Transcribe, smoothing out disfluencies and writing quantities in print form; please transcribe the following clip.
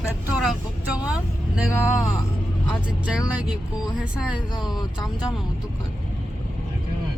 맵더라 걱정은 내가 아직 jet lag 있고 회사에서 잠자면 어떡하지? I can.